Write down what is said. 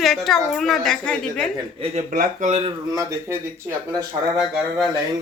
একটা ওড়না দেখায় দিবেন। এই যে ব্ল্যাক কালারের ওড়না দেখিয়ে দিচ্ছি, আপনারা সারারা গারারা লেহেঙ্গা।